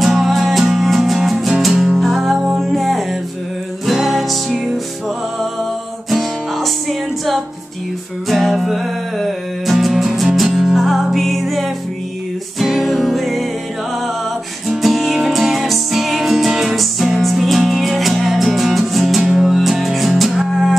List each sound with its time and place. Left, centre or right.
0.0 s music: centre
6.0 s music: centre
14.8 s music: centre